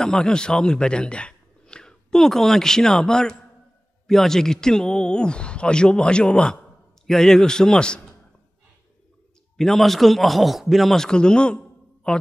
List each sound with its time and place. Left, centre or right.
0.0 s a man's voice: centre
9.6 s a man's voice: centre